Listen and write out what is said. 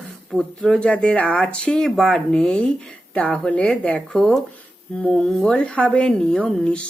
পুত্র যাদের আছে বা নেই, তাহলে দেখো মঙ্গল হবে নিয়ম।